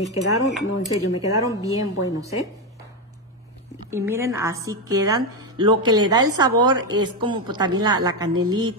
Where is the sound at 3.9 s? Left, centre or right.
Centre.